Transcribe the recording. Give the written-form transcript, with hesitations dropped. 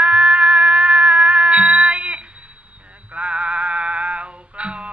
ย กล่าวกล